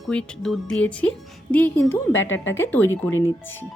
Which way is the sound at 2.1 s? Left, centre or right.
Left.